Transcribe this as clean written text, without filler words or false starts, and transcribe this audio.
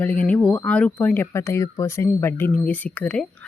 ನೀವು 6.75% ಬಡ್ಡಿ ನಿಮಗೆ ಸಿಕ್ಕಿದ್ರೆ.